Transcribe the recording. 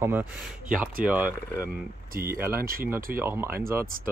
Hier habt ihr die Airline-Schienen natürlich auch im Einsatz.